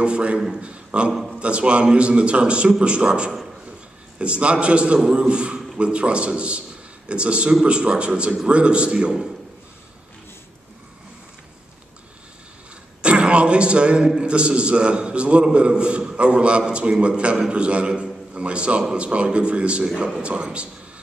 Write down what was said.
Frame. That's why I'm using the term superstructure. It's not just a roof with trusses. It's a superstructure. It's a grid of steel. Well, they say, and this is, there's a little bit of overlap between what Kevin presented and myself, but it's probably good for you to see a couple times.